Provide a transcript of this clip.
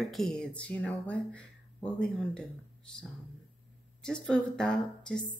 Kids, you know what? What we gonna do? So just food for thought. Just.